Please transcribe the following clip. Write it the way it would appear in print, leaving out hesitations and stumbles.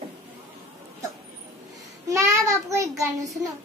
तो मैं अब आपको एक गाना सुनाऊं।